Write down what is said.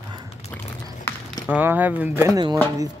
Oh, I haven't been in one of these.